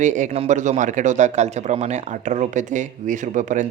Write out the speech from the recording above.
एक नंबर जो मार्केट होता कालच्याप्रमाणे 18 रुपये ते 20 रुपयेपर्यंत.